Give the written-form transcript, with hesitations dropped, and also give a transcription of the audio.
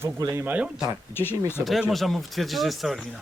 W ogóle nie mają? Tak, 10 miejscowości. No to jak można twierdzić, że jest cała gmina?